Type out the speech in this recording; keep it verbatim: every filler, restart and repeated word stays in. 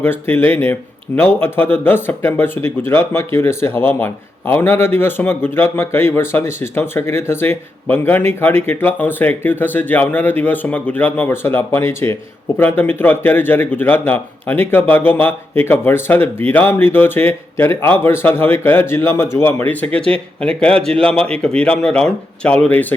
ઓગસ્ટથી લઈને નવ અથવા તો દસ સપ્ટેમ્બર સુધી ગુજરાતમાં કેવું રહેશે હવામાન? આવનારા દિવસોમાં ગુજરાતમાં કઈ વરસાદની સિસ્ટમ સક્રિય થશે? બંગાળની ખાડી કેટલા અંશે એક્ટિવ થશે, જે આવનારા દિવસોમાં ગુજરાતમાં વરસાદ આપવાની છે? ઉપરાંત મિત્રો, અત્યારે જ્યારે ગુજરાતના અનેક ભાગોમાં એક વરસાદ વિરામ લીધો છે, ત્યારે આ વરસાદ હવે કયા જિલ્લામાં જોવા મળી શકે છે અને કયા જિલ્લામાં એક વિરામનો રાઉન્ડ ચાલુ રહી શકે?